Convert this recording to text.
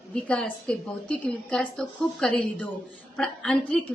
વિકાસ કે ભૌતિક વિકાસ તો ખૂબ કરી લીધો, પણ આંતરિક.